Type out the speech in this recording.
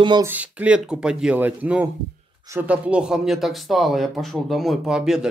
Думал клетку поделать, но что-то плохо мне так стало. Я пошел домой, пообедали.